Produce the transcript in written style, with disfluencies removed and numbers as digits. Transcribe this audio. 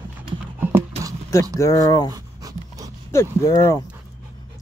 Good girl. Good girl.